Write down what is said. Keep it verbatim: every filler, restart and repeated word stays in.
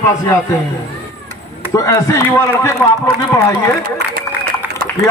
पास ही आते हैं। तो ऐसे युवा लड़के को आप लोग भी पढ़ाइए।